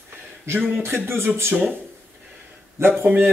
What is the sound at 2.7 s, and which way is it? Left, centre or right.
Speech, right.